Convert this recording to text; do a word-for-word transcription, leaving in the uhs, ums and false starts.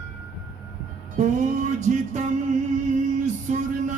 પૂજિતમ. સુર.